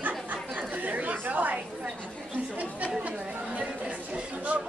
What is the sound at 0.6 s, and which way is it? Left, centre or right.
Chatter, right.